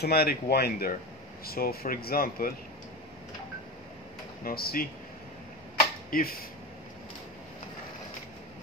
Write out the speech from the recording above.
Automatic winder. So for example, now see if